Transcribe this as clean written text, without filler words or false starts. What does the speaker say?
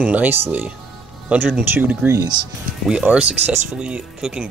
Nicely. 102 degrees. We are successfully cooking.